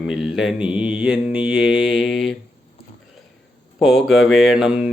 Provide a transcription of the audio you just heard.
നീ എന്നിയേ. പോക വേണം.